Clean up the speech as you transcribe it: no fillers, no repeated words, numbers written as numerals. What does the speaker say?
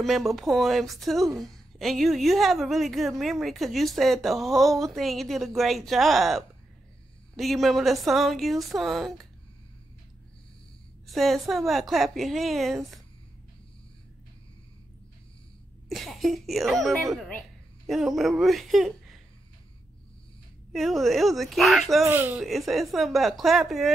Remember poems too. And you have a really good memory because you said the whole thing. You did a great job. Do you remember the song you sung? Said something about clap your hands. You don't remember it. You don't remember it? It was a cute song. It said something about clap your